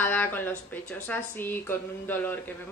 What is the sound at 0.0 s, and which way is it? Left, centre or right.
Speech, centre.